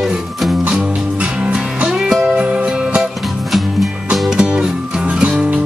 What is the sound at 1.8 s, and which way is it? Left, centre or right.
Music, centre.